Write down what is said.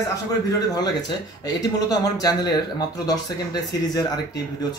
আশা করি ভিডিওটি ভালো লেগেছে। এটি মূলত আমার চ্যানেলের মাত্র 10 সেকেন্ডের সিরিজের আরেকটি ভিডিও।